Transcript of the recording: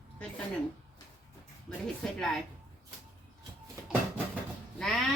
เผ็ดตัวหนึ่ง บ่ได้เห็ดเผ็ดหลาย นะ